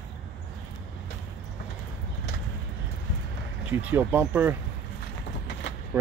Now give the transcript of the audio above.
GTO bumper.